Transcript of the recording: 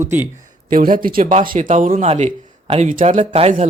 होती. तेवढ्यात तिचे बा शेतावरून आले आणि विचारलं, काय झालं?